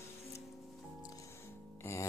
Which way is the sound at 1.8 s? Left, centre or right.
Left.